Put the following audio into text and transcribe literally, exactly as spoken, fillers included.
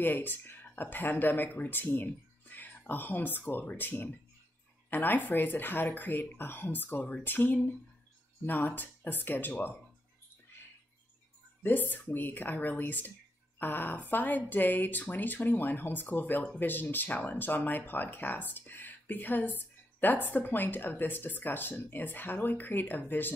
Create a pandemic routine, a homeschool routine. And I phrase it how to create a homeschool routine, not a schedule. This week, I released a five-day twenty twenty-one Homeschool Vision Challenge on my podcast, because that's the point of this discussion, is how do I create a vision?